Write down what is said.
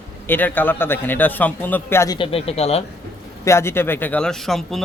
এটার কালারটা দেখেন, এটা সম্পূর্ণ পেঁয়াজি টাইপের একটা কালার, পেঁয়াজি টাইপের একটা কালার, সম্পূর্ণ।